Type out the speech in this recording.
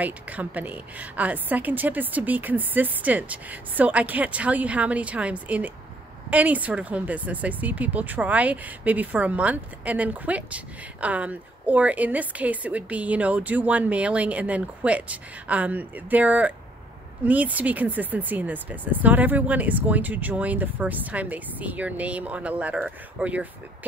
Company. Second tip is to be consistent. So I can't tell you how many times in any sort of home business I see people try maybe for a month and then quit. Or in this case, it would be, do one mailing and then quit. There needs to be consistency in this business. Not everyone is going to join the first time they see your name on a letter or your